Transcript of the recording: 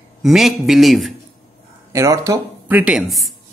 Make believe এর অর্থ pretence.